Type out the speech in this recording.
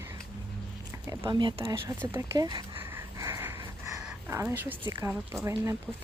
Я пам'ятаю, що це таке, але щось цікаве повинно бути.